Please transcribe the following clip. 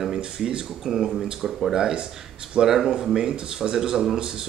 Treinamento físico com movimentos corporais, explorar movimentos, fazer os alunos se